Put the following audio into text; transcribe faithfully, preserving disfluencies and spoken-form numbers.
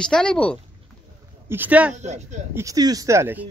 Nechtalik bu? Ikkita? Ikkita yuztalik.